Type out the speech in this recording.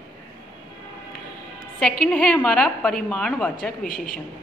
Second है हमारा परिमाणवाचक विशेषण।